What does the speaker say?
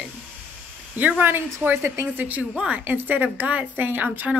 You're running towards the things that you want instead of God saying, I'm trying to